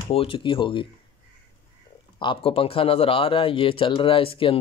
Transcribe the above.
हो चुकी होगी। आपको पंखा नज़र आ रहा है, ये चल रहा है इसके अंदर।